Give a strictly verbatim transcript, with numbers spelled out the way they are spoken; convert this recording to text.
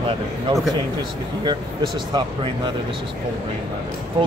Leather. No Okay. changes here. This is top grain leather. This is full grain leather. Full.